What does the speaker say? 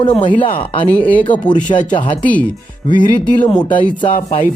महिला आणि एक पुरुषाच्या हाती विहिरीतील मोटारीचा पाईप.